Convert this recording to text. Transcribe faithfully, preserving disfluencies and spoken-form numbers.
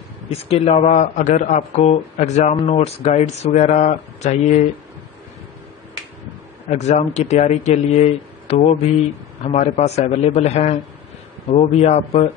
इसके अलावा अगर आपको exam notes, guides वगैरह चाहिए एग्ज़ाम की तैयारी के लिए तो वो भी हमारे पास अवेलेबल हैं, वो भी आप।